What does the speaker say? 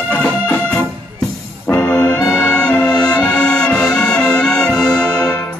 (no speech)